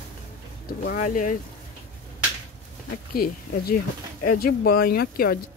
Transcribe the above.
Toalha aqui, é de banho aqui, ó.